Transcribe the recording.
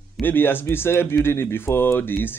Maybe he has been started building it before the incident.